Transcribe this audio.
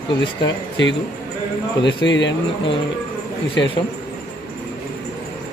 പ്രതിഷ്ഠ ചെയ്തു. പ്രതിഷ്ഠ ചെയ്തതിന് ശേഷം.